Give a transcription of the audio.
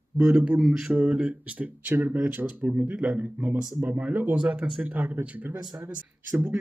Böyle burnunu şöyle işte çevirmeye çalış. Burnu değil yani maması mamayla. O zaten seni takip edecektir vesaire vesaire. İşte bugün.